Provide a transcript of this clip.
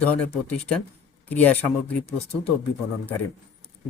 ধরনের প্রতিষ্ঠান? ক্রীড়া সামগ্রী প্রস্তুত ও বিপণনকারী।